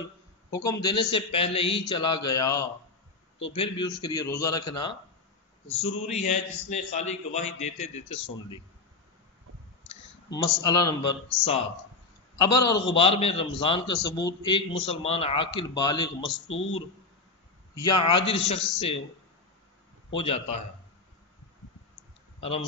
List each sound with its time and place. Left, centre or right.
0.5 s a man's voice: centre
6.0 s a man's voice: left
10.3 s a man's voice: centre
16.4 s speech: left
17.7 s a man's voice: centre
20.2 s a man's voice: centre